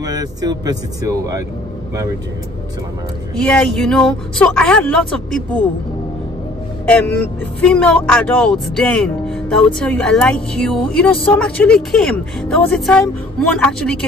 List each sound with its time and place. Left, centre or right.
0.0 s speech: centre
3.3 s speech: centre
7.6 s speech: centre